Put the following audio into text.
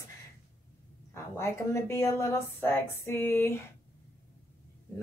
I like them to be a little sexy.